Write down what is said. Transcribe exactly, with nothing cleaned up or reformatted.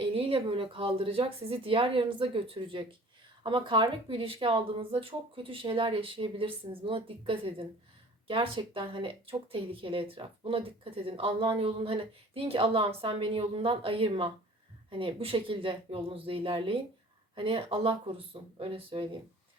Eliyle böyle kaldıracak, sizi diğer yanınıza götürecek. Ama karmik bir ilişki aldığınızda çok kötü şeyler yaşayabilirsiniz. Buna dikkat edin. Gerçekten hani çok tehlikeli etraf. Buna dikkat edin. Allah'ın yolunda hani deyin ki Allah'ım sen beni yolundan ayırma. Hani bu şekilde yolunuzda ilerleyin. Hani Allah korusun, öyle söyleyeyim.